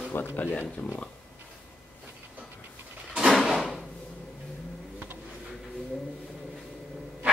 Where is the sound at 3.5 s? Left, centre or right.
Centre.